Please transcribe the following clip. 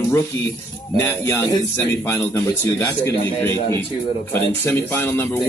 Rookie Nat Young in semifinals number 2. That's going to be a great heat. But in semifinal number